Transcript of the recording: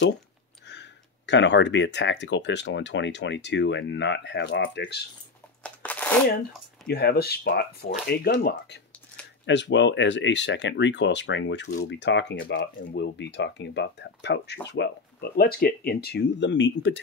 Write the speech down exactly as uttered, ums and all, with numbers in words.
Kind of hard to be a tactical pistol in twenty twenty-two and not have optics. And you have a spot for a gun lock, as well as a second recoil spring, which we will be talking about, and we'll be talking about that pouch as well. But let's get into the meat and potatoes.